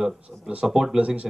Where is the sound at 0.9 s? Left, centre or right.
Right.